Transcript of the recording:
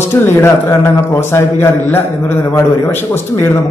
Question lead അത്ര കണ്ടങ്ങ് പ്രോത്സാഹിപ്പിക്കാറില്ല എന്നൊരു നിലപാട് വരിക. പക്ഷേ ക്വസ്റ്റ്യൻ ലീഡ് നമുക്ക്